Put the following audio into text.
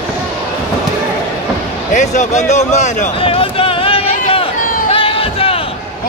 Eso con dos manos.